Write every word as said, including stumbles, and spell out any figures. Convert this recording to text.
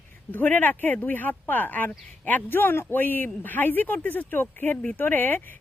ধরে রাখে দুই হাত পা, আর একজন ওই ভাইজি করতেছে চোখের ভিতরে।